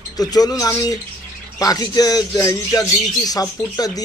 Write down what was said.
তো চলুন আমি পাখিকে ইটা দিয়েছি, সব ফুডটা।